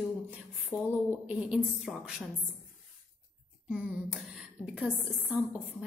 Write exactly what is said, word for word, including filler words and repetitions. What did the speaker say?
Follow instructions. Mm. Because some of